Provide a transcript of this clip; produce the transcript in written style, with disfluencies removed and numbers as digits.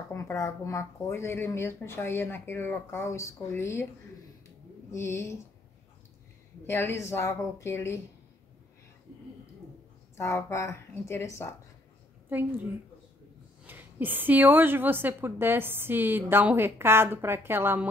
Comprar alguma coisa, ele mesmo já ia naquele local, escolhia e realizava o que ele estava interessado. Entendi. E se hoje você pudesse dar um recado para aquela